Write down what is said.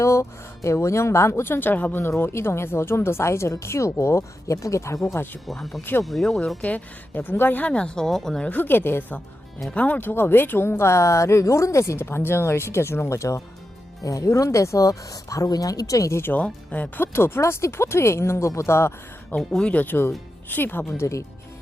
예, 원형 15,000짜리 화분으로 이동해서 좀 더 사이즈를 키우고 예쁘게 달고 가지고 한번 키워보려고 이렇게 분갈이 하면서 오늘 흙에 대해서 방울토가 왜 좋은가를 요런 데서 이제 반증을 시켜주는 거죠. 예, 요런 데서 바로 그냥 입증이 되죠. 예, 포트, 플라스틱 포트에 있는 것보다 오히려 저 수입 화분들이